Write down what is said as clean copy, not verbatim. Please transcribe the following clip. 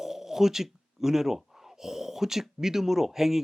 오직 은혜로, 오직 믿음으로, 행위.